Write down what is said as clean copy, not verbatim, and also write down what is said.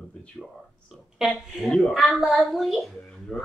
That you are. So, and you are. I'm lovely. Yeah, you're.